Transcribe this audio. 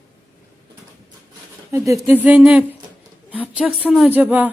Defne Zeynep, ne yapacaksın acaba?